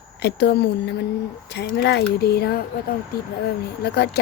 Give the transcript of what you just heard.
ไอตัวหมุนนะมันใช้ไม่ได้อยู่ดีนะก็ต้องติดไว้แบบนี้ แล้วก็